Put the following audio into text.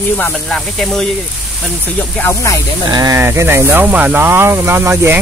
Như mà mình làm cái che mưa, mình sử dụng cái ống này để mình cái này nếu mà nó dán.